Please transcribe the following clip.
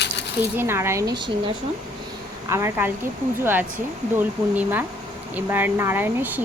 এই যে নারায়ণের সিংহাসন, আমার কালকে পুজো আছে দোল পূর্ণিমা। এবার নারায়ণের।